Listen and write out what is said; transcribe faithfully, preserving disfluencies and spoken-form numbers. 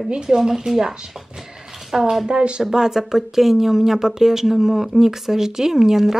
Видео макияж. Дальше база под тени у меня по-прежнему N Y X H D, мне нравится.